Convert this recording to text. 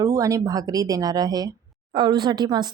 अळू आणि भाकरी देणार आहे. अळूसाठी मस्त.